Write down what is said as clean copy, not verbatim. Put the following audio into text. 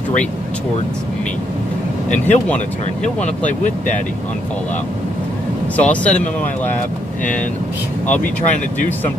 Straight towards me. And he'll want to turn. He'll want to play with Daddy on Fallout. So I'll set him in my lap, and I'll be trying to do something.